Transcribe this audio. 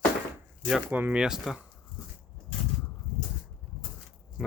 Як вам место?